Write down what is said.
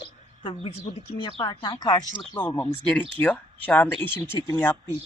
Tabii biz bu dikimi yaparken karşılıklı olmamız gerekiyor. Şu anda eşim çekim yaptığı için.